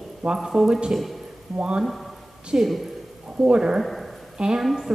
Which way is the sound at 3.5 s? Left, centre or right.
Centre.